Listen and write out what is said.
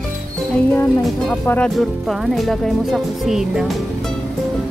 Ayan, may isang aparador pa na ilagay mo sa kusina.